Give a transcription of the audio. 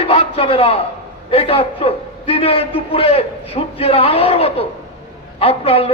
বাদ যাবে না। এটা দিনে দুপুরে সূর্যের আলোর মতো আপনার।